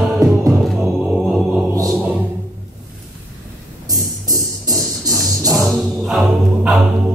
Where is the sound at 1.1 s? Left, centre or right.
Centre.